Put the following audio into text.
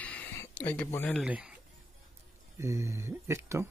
Hay que ponerle esto.